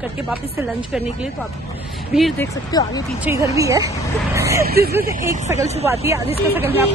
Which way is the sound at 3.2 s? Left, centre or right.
Centre.